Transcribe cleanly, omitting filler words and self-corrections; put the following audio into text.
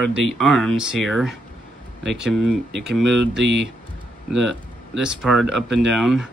The arms here, you can move this part up and down.